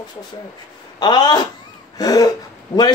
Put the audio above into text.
Sandwich. When I